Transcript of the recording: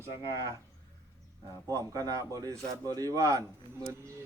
สง่า พร้อมคณะบริษัทบริวารมื้อ